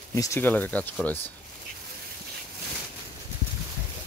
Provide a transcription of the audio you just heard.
মিষ্টি কালারের কাজ করা হয়েছে।